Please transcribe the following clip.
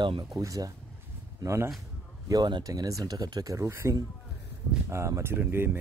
Wamekuja, unaona ndio wanatengeneza, nataka tuweke roofing. Material ndio.